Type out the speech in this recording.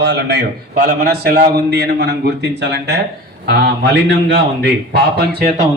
ఉన్నాయో వాళ్ళ మనస్సు ఎలాగుంది అని మనం గుర్తించాలంటే మలినంగా ఉంది, పాపం చేత.